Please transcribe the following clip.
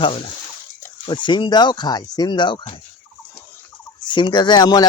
খাবে না। ও সিম দাও খায়, সিম দাও খায়। সিমটা যে এমন।